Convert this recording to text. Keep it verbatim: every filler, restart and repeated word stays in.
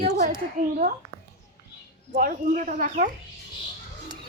হয়েছে কুমড়ো, বড় কুমড়োটা দেখো।